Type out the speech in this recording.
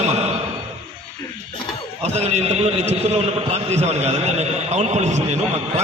వాస్తవంగా నేను ఇంతకుముందు నేను చిత్తూరులో ఉన్నప్పుడు ట్రాఫిక్ చేసేవాడిని కాదు, నేను టౌన్ పోలీస్, నేను మాకు.